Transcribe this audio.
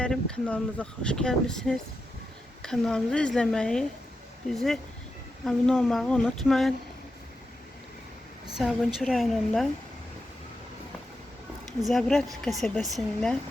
Kanalımıza hoş gelmişsiniz. Kanalımızı izlemeyi, bizi abone olmayı unutmayın. Sabunçu rayonunda Zabrat qəsəbəsində.